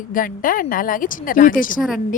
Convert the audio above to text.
గంట అండ్ అలాగే చిన్న ఇవి తెచ్చారండి.